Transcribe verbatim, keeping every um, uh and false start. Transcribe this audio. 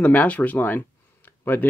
The Masters line, but